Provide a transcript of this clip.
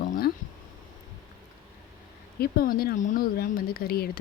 இப்போ வந்து நான் 300 கிராம் வந்து கறி எடுத்து.